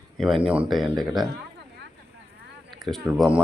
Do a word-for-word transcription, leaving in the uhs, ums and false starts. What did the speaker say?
ఇవన్నీ ఉంటాయండి ఇక్కడ. కృష్ణుడి బొమ్మ.